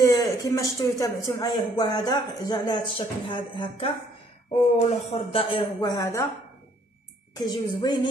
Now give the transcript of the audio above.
كما شفتوا تابعتوا معايا هو هذا جا على هذا الشكل هذا هكا، والآخر الدائري هو هذا، كيجيو زوينين.